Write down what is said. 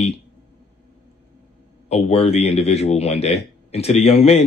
A worthy individual one day. And to the young men,